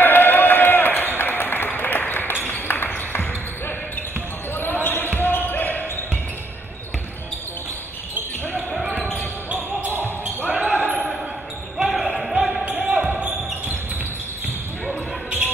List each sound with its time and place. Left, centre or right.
0.0 s a sound: left
4.6 s basketball bounce: left
5.2 s a sound: left
10.5 s basketball bounce: right
11.8 s basketball bounce: centre
12.6 s basketball bounce: right
14.9 s basketball bounce: right